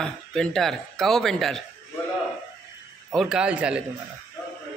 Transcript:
Painter कहो painter, और क्या हाल चाल है तुम्हारा?